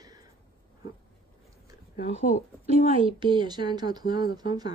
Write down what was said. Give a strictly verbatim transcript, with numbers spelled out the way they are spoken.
好，然后另外一边也是按照同样的方法。